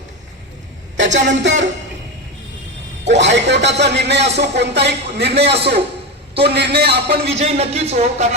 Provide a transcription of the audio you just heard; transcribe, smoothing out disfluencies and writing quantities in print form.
त्याच्यानंतर हायकोर्टाचा निर्णय असो, कोणताही निर्णय असो, तो निर्णय आपण विजयी नक्कीच हो, कारण.